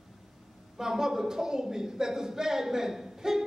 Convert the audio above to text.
My mother told me that this bad man picked